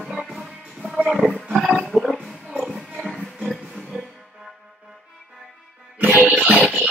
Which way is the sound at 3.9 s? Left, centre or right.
Centre.